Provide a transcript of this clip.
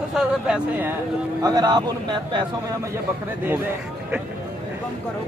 पैसे हैं, अगर आप उन पैसों में हमें ये बकरे दे दें। कम करो।